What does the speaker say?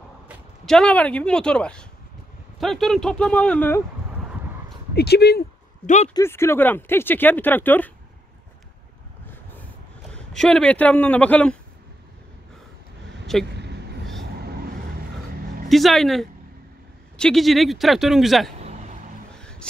Canavar gibi motor var. Traktörün toplam ağırlığı 2400 kilogram. Tek çeker bir traktör. Şöyle bir etrafından da bakalım. Çek. Dizaynı, çekiciliği traktörün güzel.